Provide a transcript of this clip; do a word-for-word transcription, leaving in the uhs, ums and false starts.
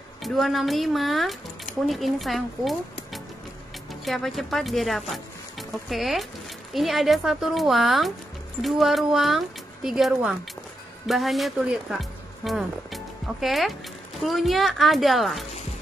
dua enam lima, unik ini sayangku. Siapa cepat dia dapat. Oke. Ini ada satu ruang, dua ruang, tiga ruang. Bahannya tuh lihat kak. Hmm. Oke. Cluenya adalah.